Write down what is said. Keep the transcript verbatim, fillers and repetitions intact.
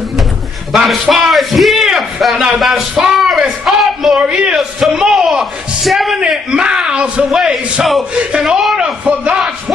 About as far as here, uh, now about as far as Ardmore is to Moore, seventy miles away. So in order for God's